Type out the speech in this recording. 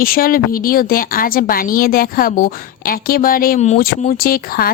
Special ভিডিওতে আজ বানিয়ে দেখাবো একেবারে মুচমুচে।